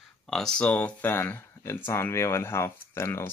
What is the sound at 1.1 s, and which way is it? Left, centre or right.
Speech, left.